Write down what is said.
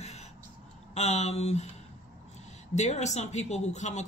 There are some people who come